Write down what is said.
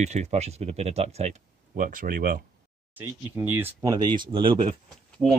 Two toothbrushes with a bit of duct tape works really well. See, you can use one of these with a little bit of warm.